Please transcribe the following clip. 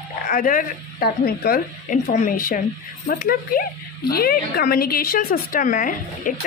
other technical information. मतलब कि ये कम्युनिकेशन सिस्टम है एक।